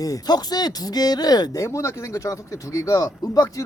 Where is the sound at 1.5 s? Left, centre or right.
Left.